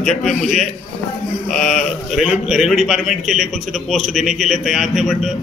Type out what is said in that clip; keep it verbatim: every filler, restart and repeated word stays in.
Subject में मुझे railway railway department के लिए कौन से तो पोस्ट देने के लिए तैयार थे, बट।